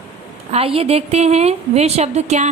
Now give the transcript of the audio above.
आइए देखते हैं वे शब्द क्या।